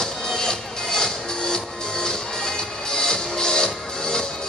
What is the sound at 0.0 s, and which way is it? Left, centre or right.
Music, centre.